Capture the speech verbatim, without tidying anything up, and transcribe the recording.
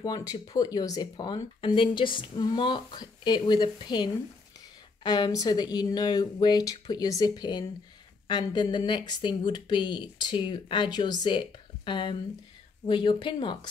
Want to put your zip on, and then just mark it with a pin um, so that you know where to put your zip in. And then the next thing would be to add your zip um, where your pin marks.